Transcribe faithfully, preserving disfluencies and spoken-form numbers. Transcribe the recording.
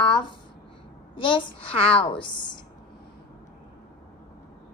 Of this house.